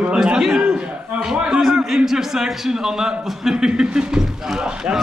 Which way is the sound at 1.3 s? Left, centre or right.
Centre.